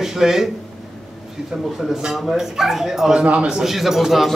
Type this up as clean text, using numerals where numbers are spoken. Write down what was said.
Šli, sice moc se neznáme, ale poznáme se. Určitě se poznáme.